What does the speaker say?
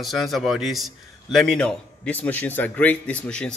Concerns about this, let me know. These machines are great. These machines